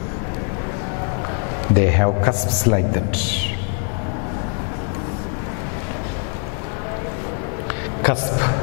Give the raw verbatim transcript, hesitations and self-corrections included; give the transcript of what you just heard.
They have cusps like that. Cusp.